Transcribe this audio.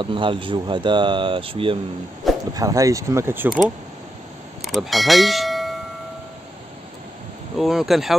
النهار الجو هذا شوية البحر هايج كما كتشوفوا، البحر هايج، وكنحاول.